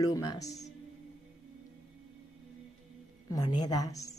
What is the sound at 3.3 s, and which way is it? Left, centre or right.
Speech, centre.